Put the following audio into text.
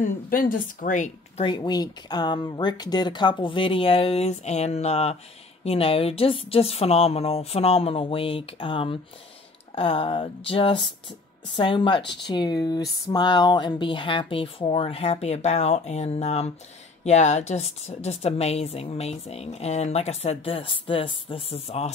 Been just great, great week. Rick did a couple videos and, you know, just phenomenal, phenomenal week. Just so much to smile and be happy for and happy about. And, yeah, just amazing, amazing. And like I said, this is awesome.